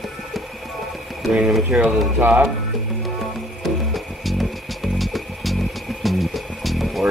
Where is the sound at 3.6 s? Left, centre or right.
Centre.